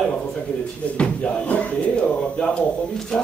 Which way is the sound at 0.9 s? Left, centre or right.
Centre.